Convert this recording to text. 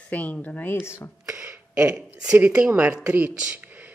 Não é isso? É, se ele tem uma artrite,